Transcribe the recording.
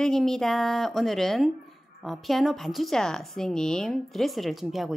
입니다. 오늘은 피아노 반주자 선생님 드레스를 준비하고.